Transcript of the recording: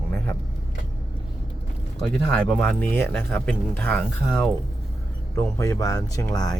นะครับ ก็จะถ่ายประมาณนี้นะครับ เป็นทางเข้า โรงพยาบาลเชียงราย